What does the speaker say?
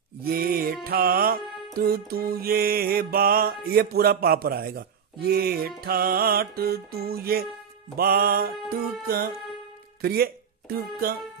ये ठा ट तू ये बा, ये पूरा पा पर आएगा। ये ठा ट तू ये बा ट क, फिर ये ट क।